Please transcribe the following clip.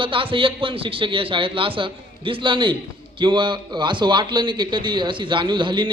तर असं एक पण शिक्षक या शाळेतला असा दिसला नाही किंवा असं वाटलं नाही की कधी अशी जाणीव झाली नाही.